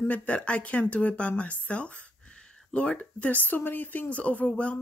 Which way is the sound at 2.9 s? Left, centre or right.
Left.